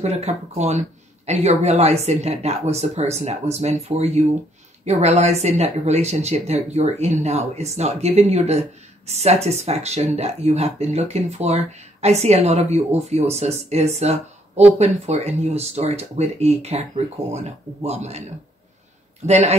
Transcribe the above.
With a Capricorn, and you're realizing that that was the person that was meant for you. You're realizing that the relationship that you're in now is not giving you the satisfaction that you have been looking for. I see a lot of you Ophiuchus is open for a new start with a Capricorn woman. Then I